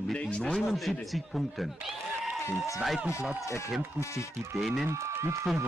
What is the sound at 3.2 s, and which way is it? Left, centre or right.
Speech, centre.